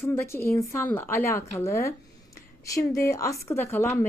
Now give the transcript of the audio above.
Hayatındaki insanla alakalı şimdi askıda kalan.